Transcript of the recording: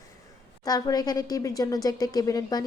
তারপর এখানে টিভির জন্য যে একটা ক্যাবিনেট বানিয়ে।